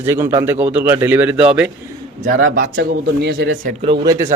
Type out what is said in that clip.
যে কোনো প্রান্তে কবুতরগুলো ডেলিভারি দেওয়া হবে। যারা বাচ্চা কবুতর নিয়ে এসে এটা সেট করে উড়াইতে।